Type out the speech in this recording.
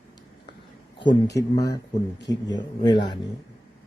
คุณคิดมากคุณคิดเยอะเวลานี้